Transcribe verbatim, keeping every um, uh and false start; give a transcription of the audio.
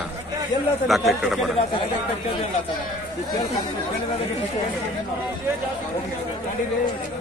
ದಾಖಲೀಕರಣ ಮಾಡೋಣ.